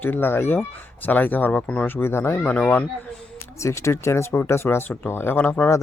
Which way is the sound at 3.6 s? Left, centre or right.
Left.